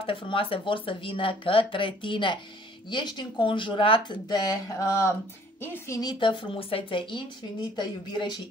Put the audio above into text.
Frumoase vor să vină către tine. Ești înconjurat de infinită frumusețe, infinită iubire și